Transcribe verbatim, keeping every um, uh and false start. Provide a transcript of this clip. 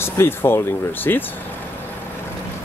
Split folding rear seat.